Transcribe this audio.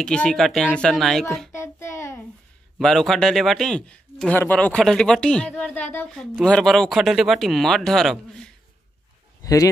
किसी का टेंशन नहीं। बारोखा डले बाटी तुहर, बारोखा डले बाटी तुहर, बारोखा डले बाटी मत ढरब।